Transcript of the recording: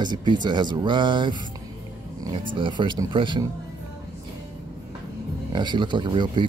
Spicy pizza has arrived. That's the first impression. Actually looks like a real pizza.